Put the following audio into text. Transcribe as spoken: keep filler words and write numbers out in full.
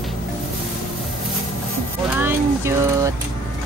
Lanjut.